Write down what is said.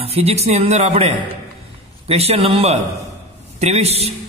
ફિઝિક્સની અંદર આપણે question number 23.